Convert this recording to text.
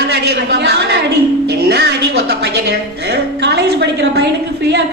அடி இருப்பா. சரியான அடி. என்ன அடி கொத்த பையனு? காலேஜ் படிக்கிற பையனுக்கு ஃப்ரீயா.